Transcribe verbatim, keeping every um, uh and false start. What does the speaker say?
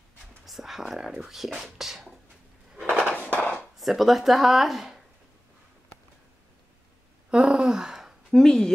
Så her er det jo helt. Se på dette her. Åh, mye.